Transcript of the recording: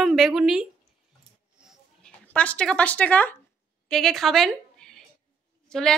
বেগুনি 5 টাকা, 5 টাকা। কে কে খাবেন চলে।